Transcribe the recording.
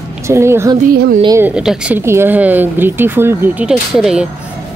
चलिए यहाँ भी हमने टेक्सचर किया है, gritty, full gritty texture है ये।